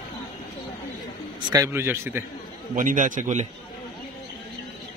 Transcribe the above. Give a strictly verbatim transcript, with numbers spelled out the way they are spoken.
Sky blue জার্সিতে বনিদা আছে গোলে।